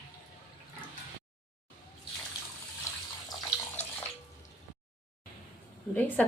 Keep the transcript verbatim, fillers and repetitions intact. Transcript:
ನೋಡಿ.